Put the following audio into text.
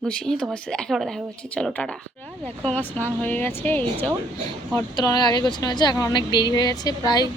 গুছিয়ে নিয়ে তোমার সাথে একেবারে দেখা করছি। চলো টাটা। দেখো আমার স্নান হয়ে গেছে, এই যে ঘর তো অনেক আগে গোছানো হয়েছে, এখন অনেক দেরি হয়ে গেছে, প্রায়।